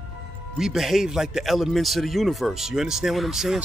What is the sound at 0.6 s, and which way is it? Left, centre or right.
Speech, centre.